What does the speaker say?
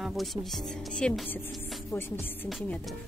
80, 70-80 сантиметров.